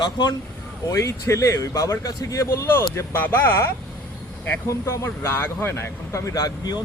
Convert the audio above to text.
তখন ওই ছেলে ওই বাবার কাছে গিয়ে বলল যে বাবা, এখন তো আমার রাগ হয় না, এখন তো আমি রাগ নিয়ন্ত্রণ।